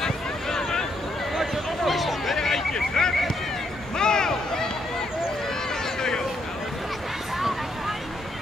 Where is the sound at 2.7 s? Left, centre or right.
Left.